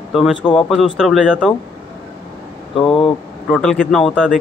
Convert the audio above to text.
तो मैं इसको वापस उस तरफ ले जाता हूँ। तो टोटल कितना होता है।